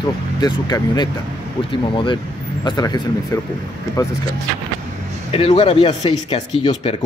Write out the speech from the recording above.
De su camioneta, último modelo, hasta la agencia del Ministerio Público. Que paz descanse. En el lugar había 6 casquillos.